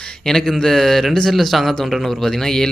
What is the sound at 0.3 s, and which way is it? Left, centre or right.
A man's voice, centre.